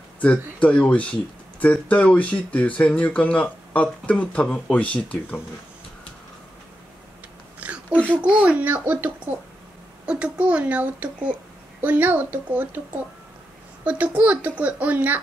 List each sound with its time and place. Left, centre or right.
0.2 s speech: centre
7.9 s a sound: centre
8.2 s a woman's voice: centre
10.0 s a woman's voice: centre